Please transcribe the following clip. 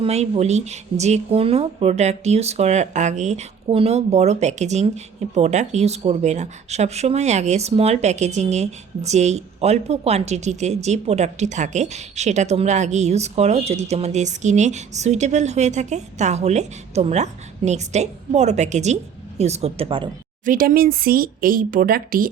সময় বলি যে কোনো প্রোডাক্ট ইউজ করার আগে কোনো বড় packaging product use করবে না। সবসময় আগে স্মল প্যাকেজিংয়ে যেই অল্প কোয়ান্টিটিতে যে প্রোডাক্টটি থাকে সেটা তোমরা আগে ইউজ করো। যদি তোমাদের স্কিনে সুইটেবল হয়ে থাকে তাহলে তোমরা নেক্সট টাইম বড় প্যাকেজিং ইউজ করতে পারো। ভিটামিন সি এই প্রোডাক্টটি।